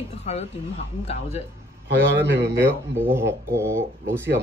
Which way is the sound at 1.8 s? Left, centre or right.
Right.